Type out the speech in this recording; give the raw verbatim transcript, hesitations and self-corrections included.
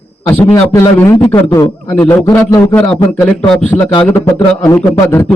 अशी मी आपल्याला विनंती करतो आणि लवकरात लवकर आपण कलेक्टर ऑफिसला कागदपत्र अनुकंपा धरती.